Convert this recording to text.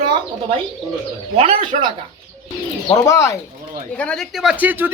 কত ভাই? 1500 টাকা। 1500 টাকা। বড় ভাই, এখানে দেখতে পাচ্ছি যদি।